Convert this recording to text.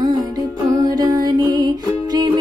পরাণে।